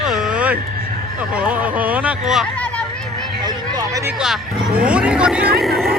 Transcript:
เอ้ย โอ้โหโอ้โหน่ากลัว ไปดีกว่าไปดีกว่าโอ้โหนี่ตัวนี้